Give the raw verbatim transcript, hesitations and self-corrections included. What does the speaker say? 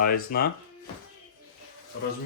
Розмір.